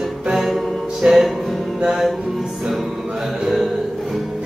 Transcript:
เป็นเช่นนั้นเสมอ